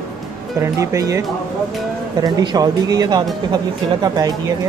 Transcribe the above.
करंडी पे ये करंडी शॉल दी गई है, साथ उसके साथ ये सिल्क का पैच दिया गया।